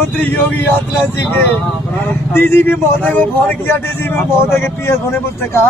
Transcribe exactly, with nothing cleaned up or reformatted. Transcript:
मुख्यमंत्री योगी आदित्यनाथ जी के D G P महोदय को फोन किया, D G P महोदय के पी एस ने मुझसे कहा।